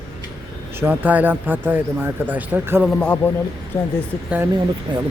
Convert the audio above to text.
Şu an Tayland Pattaya'dayım arkadaşlar. Kanalıma abone olup lütfen destek vermeyi unutmayalım.